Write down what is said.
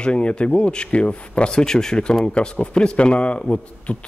Этой иголочки в просвечивающий электронный микроскоп. В принципе, она вот тут.